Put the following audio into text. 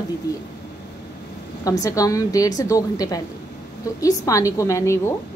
दी थी कम से कम 1.5 से 2 घंटे पहले। तो इस पानी को मैंने वो